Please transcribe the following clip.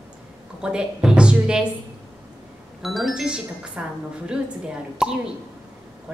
ここで練習です。野々市市特産のフルーツであるキウイ。こ